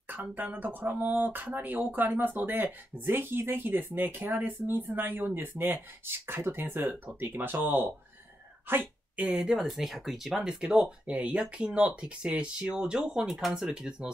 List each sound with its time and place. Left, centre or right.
0.1 s speech: right
8.6 s a sound: right
9.2 s speech: centre
13.3 s speech: centre
13.7 s speech: centre